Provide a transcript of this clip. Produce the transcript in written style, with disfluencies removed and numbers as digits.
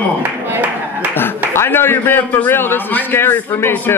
On. I know you're being for real. This is scary for me too.